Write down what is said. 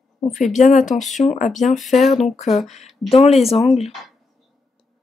On fait bien attention à bien faire donc dans les angles.